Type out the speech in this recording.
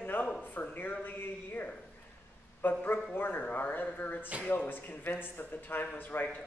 No for nearly a year. But Brooke Warner, our editor at Steel, was convinced that the time was right to